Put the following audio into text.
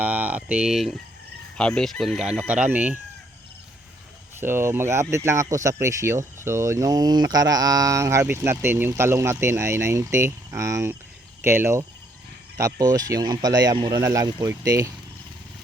Ating harvest kung gaano karami. So mag-update lang ako sa presyo. So nung nakaraang harvest natin, yung talong natin ay 90 ang kilo. Tapos yung ampalaya mura na lang, 40.